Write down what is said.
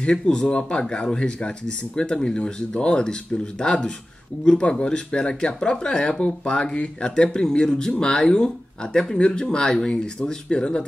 Recusou a pagar o resgate de 50 milhões de dólares pelos dados, o grupo agora espera que a própria Apple pague até 1º de maio, até 1º de maio, hein? Eles estão esperando até.